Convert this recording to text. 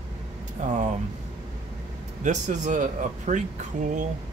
This is a pretty cool